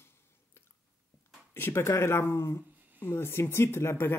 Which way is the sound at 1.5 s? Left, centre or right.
Left.